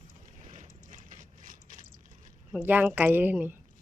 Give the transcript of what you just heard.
บักอย่างไกลเลยนี่